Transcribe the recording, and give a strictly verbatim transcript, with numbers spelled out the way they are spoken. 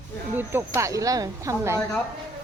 ดูจกปากอีกแล้วเหรอทำอะไร ครับ